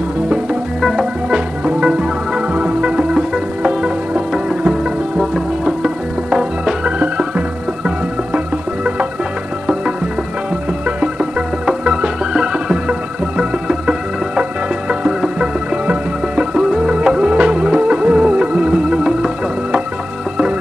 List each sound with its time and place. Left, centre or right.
0.7 s music: centre
1.3 s music: centre
3.0 s music: centre
3.6 s music: right
4.3 s music: centre
11.0 s music: centre